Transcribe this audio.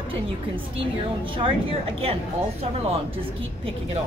And you can steam your own chard here, again, all summer long. Just keep picking it all.